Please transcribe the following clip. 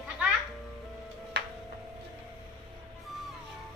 কাকা।